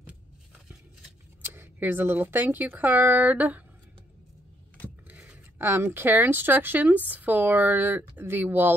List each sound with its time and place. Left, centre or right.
1.4 s a woman's voice: right
5.0 s a sound: centre
5.6 s a woman's voice: right